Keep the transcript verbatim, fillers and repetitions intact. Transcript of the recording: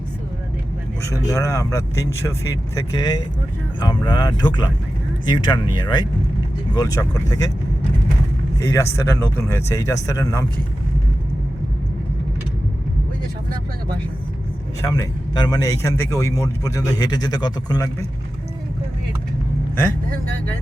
বসুন্ধরা আমরা তিনশো ফিট থেকে আমরা ঢুকলাম ইউটার্ন নিয়ে, রাইট? গোল চক্কর থেকে। এই রাস্তাটা নতুন হয়েছে, এই রাস্তাটার নাম কি? ওই যে সামনে আপনাকে বাসা। সামনে, তার মানে এইখান থেকে ওই মোড় পর্যন্ত হেঁটে যেতে কতক্ষণ লাগবে? হ্যাঁ। দেখেন। গাড়ি।